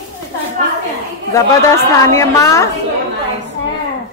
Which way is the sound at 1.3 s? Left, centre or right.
Centre.